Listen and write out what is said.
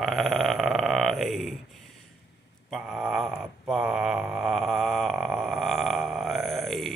Bye. Bye.